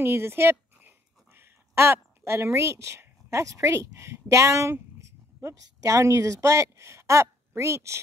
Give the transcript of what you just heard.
Use his hip. Up, let him reach. That's pretty. Down, whoops, down, use his butt. Up, reach.